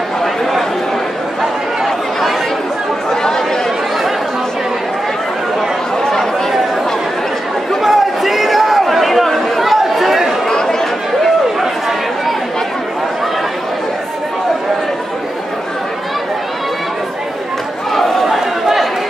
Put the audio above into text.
Come on, Tino! Come on, Tino!